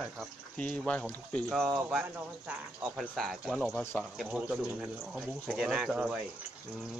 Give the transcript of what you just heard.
ครับ ที่ไหว้ของทุกปี ก็ว่า วันออกพรรษา ออกพรรษา วันออกพรรษา จะบวงสรวง จะมีอ๋อบวงสรวง พญานาค แล้วจะ ด้วย อื